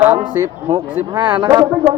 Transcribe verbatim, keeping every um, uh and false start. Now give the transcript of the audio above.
สามสิบหกสิบห้านะครับ